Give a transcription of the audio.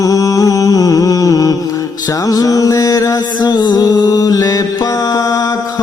সামনে রাসূল পাক।